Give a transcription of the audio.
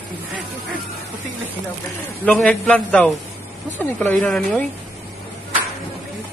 Long eggplant daw. Masa ni kalainan na ni oy?